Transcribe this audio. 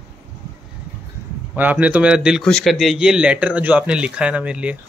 और आपने तो मेरा दिल खुश कर दिया। ये लेटर जो आपने लिखा है ना मेरे लिए।